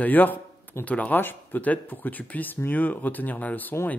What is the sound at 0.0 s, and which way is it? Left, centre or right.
A man's voice, left.